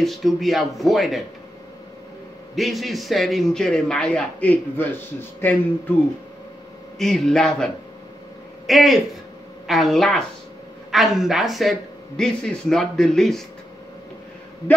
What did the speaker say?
Is to be avoided. This is said in Jeremiah 8 verses 10 to 11. Eighth and last, and I said this is not the least.